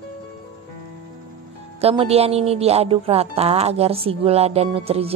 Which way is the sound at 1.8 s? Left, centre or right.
Right.